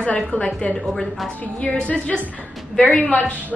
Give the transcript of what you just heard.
That I've collected over the past few years. So it's just very much